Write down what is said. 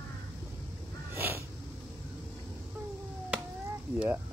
Yeah.